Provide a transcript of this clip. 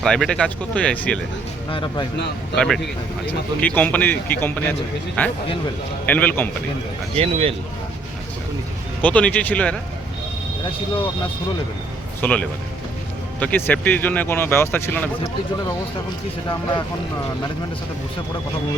প্রাইভেটে কাজ করতো আইসিএল এ? না, এটা প্রাইভেট। প্রাইভেট। আচ্ছা, কি কোম্পানি আছে? হ্যাঁ, গেনওয়েল। এনভেল কোম্পানি। গেনওয়েল। কত নিচে ছিল এরা? এরা ছিল আপনার 16 লেভেলে। 16 লেভেলে। তো কি সেফটির জন্য কোনো ব্যবস্থা ছিল না? সেফটির জন্য ব্যবস্থা এখন কি, সেটা আমরা এখন ম্যানেজমেন্টের সাথে বসে পড়ে কথা বলবো।